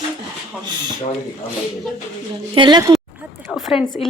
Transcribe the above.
ಎಲ್ಲ. ಫ್ರೆಂಡ್ಸ್, ಇಲ್ಲಿ.